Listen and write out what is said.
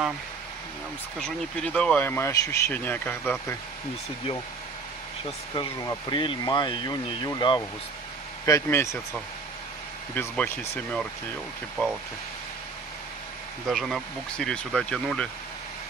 Я вам скажу, непередаваемое ощущение, когда ты не сидел. Сейчас скажу, апрель, май, июнь, июль, август. 5 месяцев без бахи семерки, елки-палки. Даже на буксире сюда тянули.